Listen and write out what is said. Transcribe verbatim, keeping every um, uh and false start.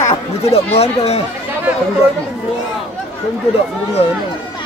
Như tôi động quá coi, không động, không tôi động con người.